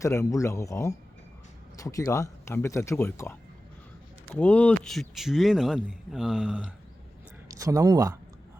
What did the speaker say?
물러가고 토끼가 담배를 들고 있고, 그 주위에는 소나무와.